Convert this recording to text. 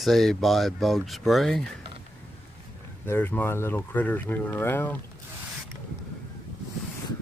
Say bye bug spray. There's my little critters moving around.